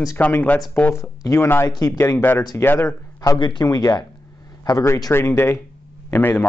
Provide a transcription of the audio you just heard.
Coming. Let's both, you and I, keep getting better together. How good can we get? Have a great trading day, and may the market.